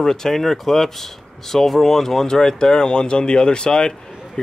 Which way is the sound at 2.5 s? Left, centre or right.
Left.